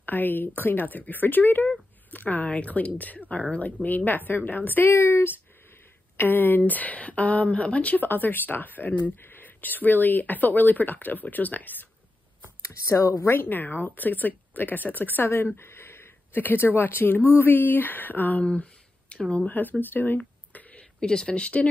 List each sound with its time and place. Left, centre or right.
0.0 s speech: left
3.8 s speech: left
4.8 s speech: left
6.1 s speech: left
8.1 s speech: left
12.6 s speech: left
13.3 s speech: left
18.4 s a sound: left
19.4 s speech: left
21.0 s speech: centre